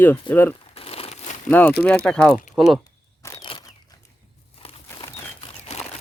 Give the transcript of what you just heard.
এবার নাও, তুমি একটা খাও, খোলো।